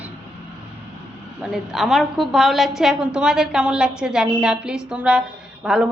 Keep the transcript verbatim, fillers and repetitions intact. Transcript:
মানে আমার খুব ভালো লাগছে। এখন তোমাদের কেমন লাগছে জানি না, প্লিজ তোমরা ভালো।